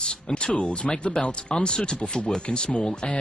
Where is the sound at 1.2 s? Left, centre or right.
Centre.